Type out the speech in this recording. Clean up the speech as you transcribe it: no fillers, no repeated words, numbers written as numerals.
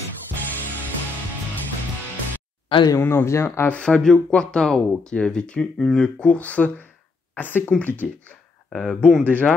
Allez, on en vient à Fabio Quartararo qui a vécu une course assez compliquée. Bon, déjà,